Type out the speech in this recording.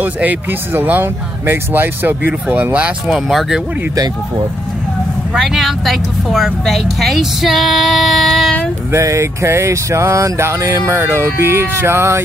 Those 8 pieces alone makes life so beautiful. And last one, Margaret, what are you thankful for? Right now, I'm thankful for vacation. Vacation down in Myrtle Beach.